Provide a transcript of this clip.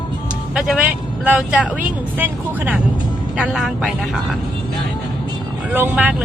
เราจะวิ่งเส้นคู่ขนานด้านล่างไปนะคะ ได้ได้ โล่งมากเลย